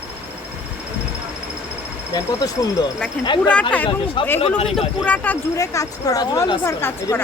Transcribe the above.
দেখেন কত সুন্দর। দেখেন পুরাটা, এবং এগুলো কিন্তু পুরাটা জুড়ে কাজ করা, অল ওভার কাজ করা।